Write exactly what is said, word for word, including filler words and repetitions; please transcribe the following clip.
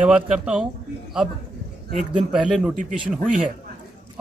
धन्यवाद करता हूं। अब एक दिन पहले नोटिफिकेशन हुई है।